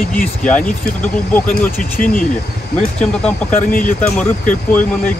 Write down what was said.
диски. Они все это до глубокой ночи чинили. Мы их чем-то там покормили, там рыбкой пойманной.